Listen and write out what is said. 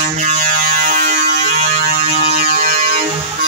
(no speech)